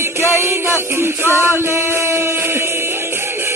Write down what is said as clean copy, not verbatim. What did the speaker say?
केही न सूचले।